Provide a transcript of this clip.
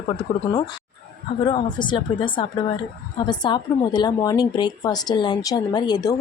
போட்டு கொடுக்கணும். அவரும் ஆஃபீஸில் போய் தான் சாப்பிடுவார். அவர் சாப்பிடும் போதெல்லாம் morning breakfast, lunch அந்த மாதிரி ஏதோ.